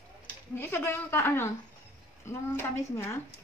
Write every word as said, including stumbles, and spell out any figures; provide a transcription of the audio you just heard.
Hindi siya ganun ka, ano, yung tamis niya.